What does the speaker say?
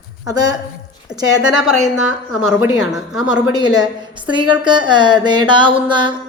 അത് ചേതന പറയുന്ന മറുപടിയാണ്. ആ മറുപടിയിൽ സ്ത്രീകൾക്ക് നേടാവുന്ന